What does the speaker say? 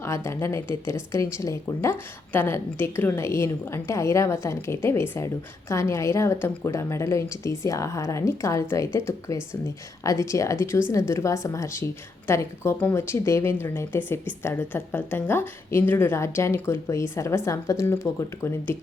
ఆ దండనైతే తిరస్కరించలేకుండా తన దగ్గరున్న ఏనుగు అంటే ఐరావతానికి అయితే వేశాడు. కానీ ఐరావతం కూడా మెడలోంచి తీసి ఆహారాన్ని కాలుతో అయితే తొక్కివేస్తుంది. అది చూసిన దుర్వాస మహర్షి తనకి కోపం వచ్చి దేవేంద్రునైతే శపిస్తాడు. తత్ఫలితంగా ఇంద్రుడు రాజ్యాన్ని కోల్పోయి సర్వ సంపదలను పోగొట్టుకుని.